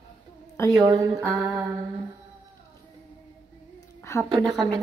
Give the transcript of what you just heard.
Ayun, hapon na kami.